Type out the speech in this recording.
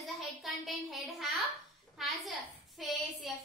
The head content, head has a face,